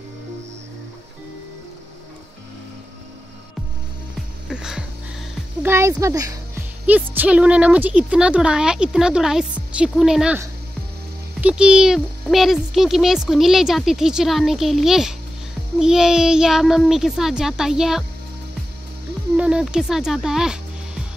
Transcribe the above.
Guys पता इस छेलू ने ना मुझे इतना दौड़ाया, इतना दौड़ाया इस चीकू ने ना, क्योंकि मैं इसको नहीं ले जाती थी चराने के लिए। ये या मम्मी के साथ जाता है या ननद के साथ जाता है।